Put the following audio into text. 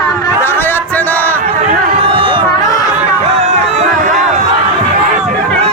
দেখা যাচ্ছে না।